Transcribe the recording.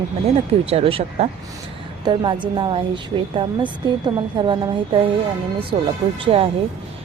मध्ये नक्की विचारू शकता. तर माझं नाव आहे श्वेता मस्के, तुम्हाला सर्वांना माहीत आहे आणि मी सोलापूरची आहे.